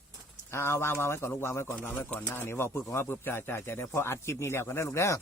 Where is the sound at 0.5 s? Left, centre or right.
Left.